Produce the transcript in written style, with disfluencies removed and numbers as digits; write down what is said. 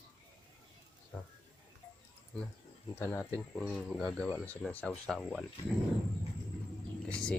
So, ano, punta natin kung gagawa na siya ng sawsawan. Kasi